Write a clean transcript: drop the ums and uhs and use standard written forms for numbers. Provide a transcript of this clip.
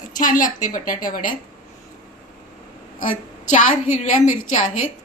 छान लागते बटाट्या वड्यात. 4 हिरव्या मिरच्या आहेत.